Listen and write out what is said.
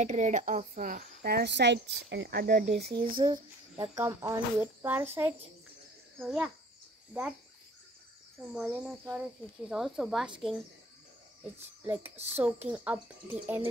Get rid of parasites and other diseases that come on with parasites. So yeah, that Molinasaurus, which is also basking, it's like soaking up the energy.